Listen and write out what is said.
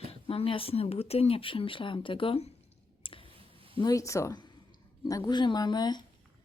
Mam jasne buty, nie przemyślałam tego. No i co? Na górze mamy.